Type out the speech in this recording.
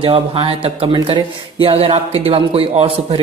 जवाब हाँ है तब कमेंट करें, या अगर आपके दिमाग में कोई और सुपर।